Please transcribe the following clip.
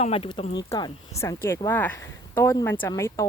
ลองมาดูตรงนี้ก่อน สังเกตว่าต้นมันจะไม่โต